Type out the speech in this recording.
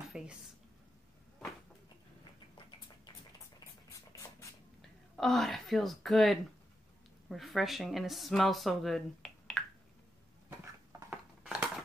Face. Oh, that feels good. Refreshing, and it smells so good.